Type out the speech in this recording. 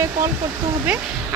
Call করতে হবে।